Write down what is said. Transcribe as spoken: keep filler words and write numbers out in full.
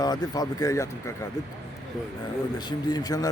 Fabrikaya yatıp kalkardık. Ee, öyle. Şimdi imkanlar.